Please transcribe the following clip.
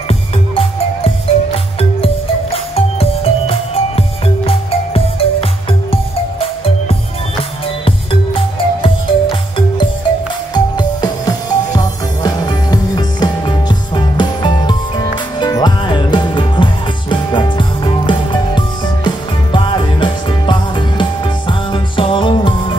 Talking loud and clear, saying just what I feel. Lying in the grass, we got time on our hands. Body next to body, silence all around.